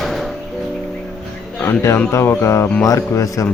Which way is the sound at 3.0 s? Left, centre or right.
Left.